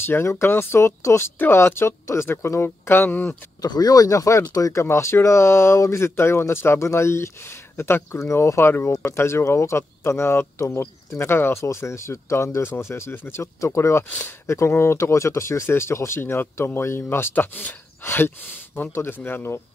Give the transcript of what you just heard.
試合の感想としては、ちょっとですね、この間、不用意なファウルというか、足裏を見せたような、ちょっと危ないタックルのファウルを退場が多かったなと思って、中川壮選手とアンデルソン選手ですね、ちょっとこれは今後のところちょっと修正してほしいなと思いました。はい。本当ですね、